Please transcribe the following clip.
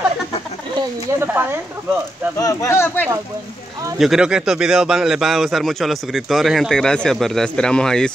Yendo para adentro. Todo bueno. Yo creo que estos videos les van a gustar mucho a los suscriptores, gente. Gracias, ¿verdad? Esperamos ahí.